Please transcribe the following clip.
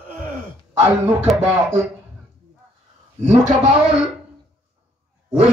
Al nukaba'u. Nukabaawol. Wolu.